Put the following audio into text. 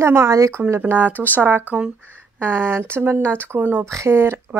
السلام عليكم البنات، وش راكم؟ نتمنى تكونوا بخير.